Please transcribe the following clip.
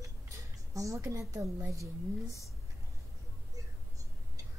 I'm looking at the legends.